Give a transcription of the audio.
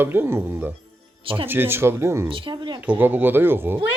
Çıkabiliyor musun bunda? Bahçeye çıkabiliyor musun? Çıkabiliyorum. Toca Boca'da yok o. Bu.